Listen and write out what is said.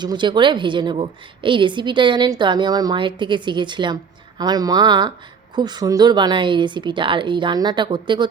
মুচমুচে করে ভেজে নেব। এই রেসিপিটা জানেন তো আমি আমার মায়ের থেকে শিখেছিলাম। আমার মা খুব সুন্দর বানায় এই রেসিপিটা। আর এই রান্নাটা করতে করতে।